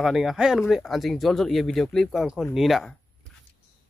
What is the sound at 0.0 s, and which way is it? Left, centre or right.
Speech, centre.